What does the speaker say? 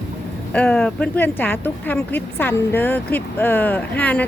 เพื่อนๆจ๋าตุ๊กทำคลิปสั้นเด้อคลิป5นา